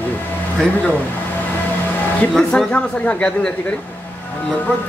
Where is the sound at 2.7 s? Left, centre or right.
Left.